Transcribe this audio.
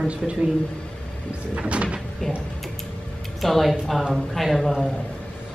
Between pieces. Yeah. So like, kind of a.